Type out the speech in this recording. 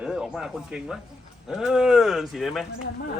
อออกมาคนเก่งวะเออสิได้ไหม